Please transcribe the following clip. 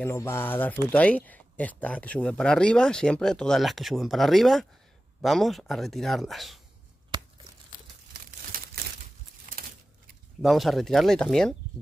Que nos va a dar fruto ahí. Esta que sube para arriba, siempre, todas las que suben para arriba, vamos a retirarlas. Vamos a retirarla y también.